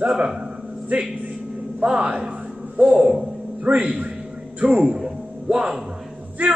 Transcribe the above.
7, 6, 5, 4, 3, 2, 1, 0.